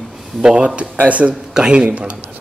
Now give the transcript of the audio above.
बहुत ऐसे कहीं नहीं पढ़ा।